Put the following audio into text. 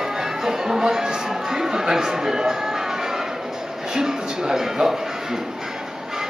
このマッチすっげえ簡単にするんだよな。ヒュッと力入るんだ。